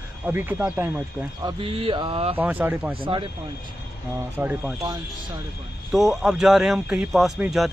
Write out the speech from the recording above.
अभी कितना टाइम आ चुका है? अभी 5, 5:30 है ना? 5:30। हाँ, 5:30। 5, 5:30। तो अब जा रहे हैं हम कहीं पास में ही जाते।